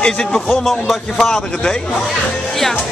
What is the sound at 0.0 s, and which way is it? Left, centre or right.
Speech, centre.